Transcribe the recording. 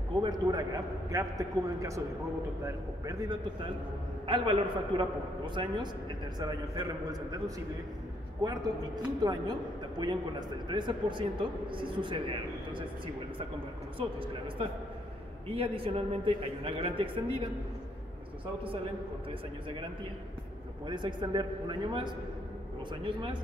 Cobertura GAP. GAP te cubre en caso de robo total o pérdida total, al valor factura por 2 años, el tercer año te reembolsan deducible, cuarto y quinto año te apoyan con hasta el 13% si sucede algo. Entonces, si vuelves a comprar con nosotros, claro está. Y adicionalmente hay una garantía extendida. Estos autos salen con 3 años de garantía. Lo puedes extender un año más, 2 años más.